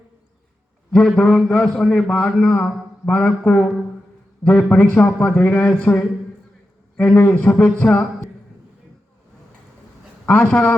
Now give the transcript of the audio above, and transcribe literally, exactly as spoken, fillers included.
જે ધોરણ દસ અને બારના બાળકો જે પરીક્ષા આપવા જઈ રહ્યા છે, એની શુભેચ્છા. આ શાળા.